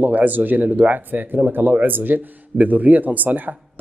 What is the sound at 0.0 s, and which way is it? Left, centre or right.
Speech, right.